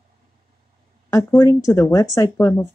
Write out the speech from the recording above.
According to the website Poem of